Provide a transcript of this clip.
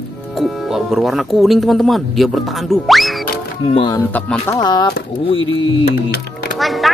Berwarna kuning teman-teman. Dia bertanduk. Mantap, mantap. Widih. Mantap.